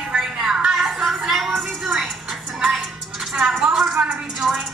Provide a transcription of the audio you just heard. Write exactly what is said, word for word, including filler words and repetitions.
Right now. Alright, so tonight what are we doing? Or tonight. Tonight, what we're gonna be doing.